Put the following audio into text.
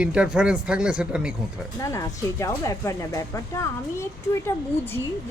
Interference থাকলে সেটা নিখুঁত হয়। না না, সেটাও ব্যাপার না, ব্যাপারটা আমি একটু এটা বুঝি।